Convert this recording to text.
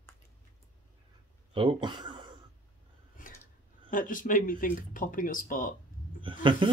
Oh. That just made me think of popping a spot.